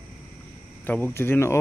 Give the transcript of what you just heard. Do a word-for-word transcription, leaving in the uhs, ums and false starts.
Tabuk jodi no.